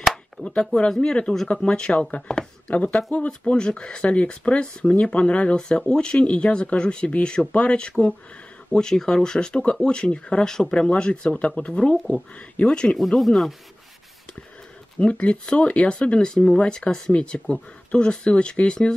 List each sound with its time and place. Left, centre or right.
0.4 s a sound: left
1.0 s speech: centre
12.9 s speech: centre
15.0 s speech: left